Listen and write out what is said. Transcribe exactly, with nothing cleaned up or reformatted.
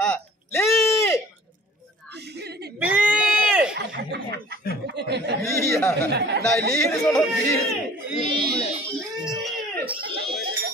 லீ B. நான் லீன்னு சொல்றேன். B.